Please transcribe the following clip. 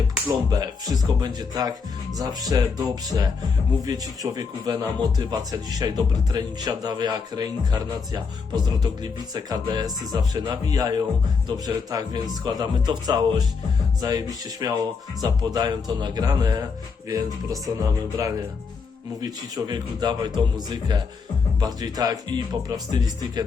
Plombę, wszystko będzie tak, zawsze dobrze. Mówię ci, człowieku, wena, motywacja. Dzisiaj dobry trening siada jak reinkarnacja. Pozdro to Gliwice, KDS-y zawsze nawijają. Dobrze tak, więc składamy to w całość. Zajebiście śmiało, zapodają to nagrane, więc prosto na membranie. Mówię ci, człowieku, dawaj tą muzykę. Bardziej tak i popraw stylistykę.